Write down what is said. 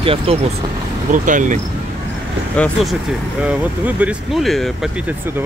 Автобус брутальный. Слушайте, вот вы бы рискнули попить отсюда?